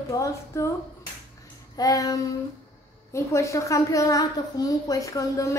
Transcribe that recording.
Posto. In questo campionato comunque secondo me.